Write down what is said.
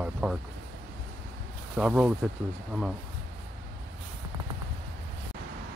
Park. So I've rolled the pictures. I'm out.